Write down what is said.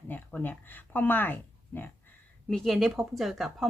เนี่ยคนเนี้ยพ่อม่ายเนี่ย มีเกณฑ์ได้พบเจอกับพ่อ